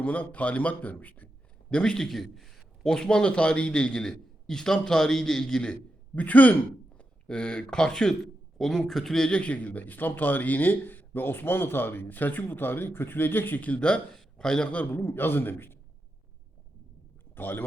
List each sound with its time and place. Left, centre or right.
0.0 s a man's voice: left
1.7 s a man's voice: centre
6.1 s a man's voice: left
14.1 s a man's voice: centre
14.7 s a man's voice: left
15.0 s a man's voice: left
17.3 s speech: left